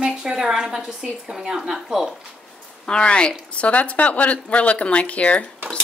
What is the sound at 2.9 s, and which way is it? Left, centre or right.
Speech, left.